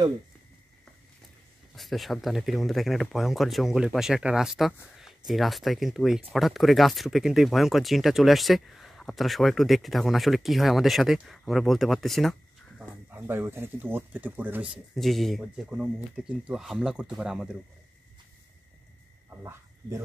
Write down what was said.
আস্তে সাবধানে প্রিয় বন্ধুরা, এখানে একটা ভয়ঙ্কর জঙ্গলের পাশে একটা রাস্তা, এই রাস্তায় কিন্তু এই হঠাৎ করে গাছ রূপে কিন্তু এই ভয়ঙ্কর জিনটা চলে আসছে। আপনারা সবাই একটু দেখতে থাকুন আসলে কি হয় আমাদের সাথে, আমরা বলতে পারতেছি না। ভাই ওইখানে কিন্তু ওত পেতে পড়ে রয়েছে। জি জি জি, ও যে কোনো মুহূর্তে কিন্তু হামলা করতে পারে আমাদের উপরে। আল্লাহ বের।